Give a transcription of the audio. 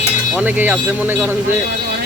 অনেকেই আছে মনে করেন যে।